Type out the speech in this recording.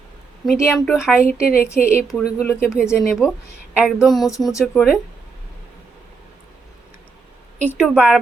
Medium to high হিটে রেখে এই পুরিগুলোকে ভেজে নেব একদম মুচমুচে করে। একটু।